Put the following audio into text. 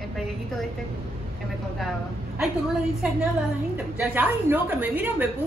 El pellejito de este que me colgaba. Ay, tú no le dices nada a la gente, muchacha. Ay, no, que me miran, me